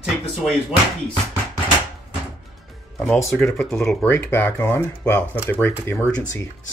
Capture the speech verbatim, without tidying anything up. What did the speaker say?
Take this away as one piece. I'm also gonna put the little brake back on. Well, not the brake, but the emergency.